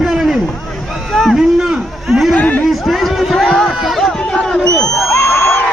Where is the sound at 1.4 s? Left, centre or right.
Centre.